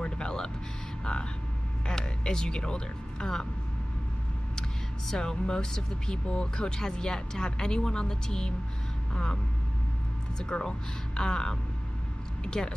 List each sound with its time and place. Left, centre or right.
0.0 s a sound: centre
1.9 s speech: centre
4.6 s speech: centre
6.1 s speech: left
10.4 s speech: left